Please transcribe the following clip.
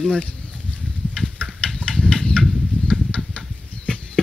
Mas.